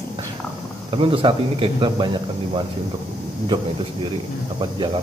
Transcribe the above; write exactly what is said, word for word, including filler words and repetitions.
Tapi untuk saat ini kayak kita banyak di mana sih untuk jobnya itu sendiri? Apa di Jakarta?